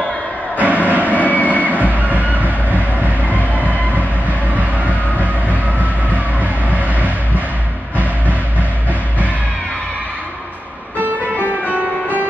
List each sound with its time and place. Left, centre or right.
0.6 s music: right
1.1 s a sound: left
1.7 s train: right
5.2 s music: right
6.4 s vehicle: right
11.6 s music: right